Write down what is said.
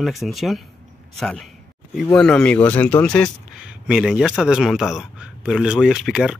Una extensión sale. Y bueno amigos, entonces miren, ya está desmontado, pero les voy a explicar.